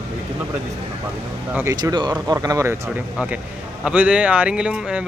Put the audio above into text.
വിളിക്കുന്ന പ്രതീക്ഷിക്കുന്നു. അപ്പോൾ അതിനുകൊണ്ട്. ഓക്കെ, ഇച്ചിരി ഉറക്കനെ പറയോ ഇച്ചിരി? ഓക്കെ, അപ്പോൾ ഇത് ആരെങ്കിലും